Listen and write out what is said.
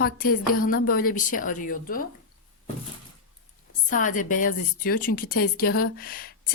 Mutfak tezgahına böyle bir şey arıyordu. Sade beyaz istiyor. Çünkü tezgahı